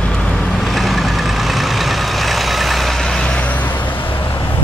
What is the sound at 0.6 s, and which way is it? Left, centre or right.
Vehicle, centre.